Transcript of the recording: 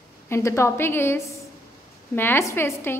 And the topic is mass wasting.